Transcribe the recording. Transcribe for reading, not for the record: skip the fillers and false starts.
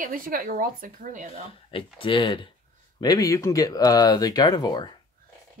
At least you got your Ralts and Kirlia, though. I did. Maybe you can get the Gardevoir.